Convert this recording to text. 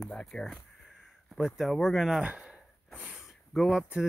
Back there. But we're gonna go up to